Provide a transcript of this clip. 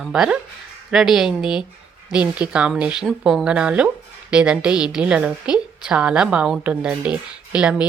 Sambar ready అయింది. దీనికి combination పొంగనాలు లేదంటే ఇడ్లీలలోకి చాలా బాగుంటుందండి. ఇలా మీరు.